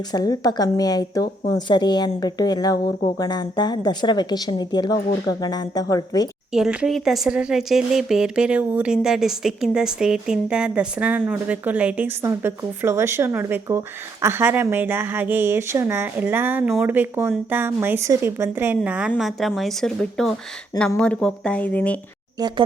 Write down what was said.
ಸ್ವಲ್ಪ ಕಮ್ಮಿ ಆಯಿತು. ಸರಿ ಅಂದ್ಬಿಟ್ಟು ಎಲ್ಲ ಊರಿಗೆ ಹೋಗೋಣ ಅಂತ, ದಸರಾ ವೆಕೇಷನ್ ಇದೆಯಲ್ವ, ಊರಿಗೆ ಹೋಗೋಣ ಅಂತ ಹೊರಟ್ವಿ. ಎಲ್ಲರೂ ಈ ದಸರಾ ರಜೆಯಲ್ಲಿ ಬೇರೆ ಬೇರೆ ಊರಿಂದ, ಡಿಸ್ಟಿಕ್ಕಿಂದ, ಸ್ಟೇಟಿಂದ ದಸರಾ ನೋಡಬೇಕು, ಲೈಟಿಂಗ್ಸ್ ನೋಡಬೇಕು, ಫ್ಲವರ್ ಶೋ ನೋಡಬೇಕು, ಆಹಾರ ಮೇಳ ಹಾಗೆ ಏರ್ ಶೋನ ಎಲ್ಲ ನೋಡಬೇಕು ಅಂತ ಮೈಸೂರಿಗೆ ಬಂದರೆ, ನಾನು ಮಾತ್ರ ಮೈಸೂರು ಬಿಟ್ಟು ನಮ್ಮೂರಿಗೆ ಹೋಗ್ತಾ ಇದ್ದೀನಿ. ಯಾಕಂದರೆ.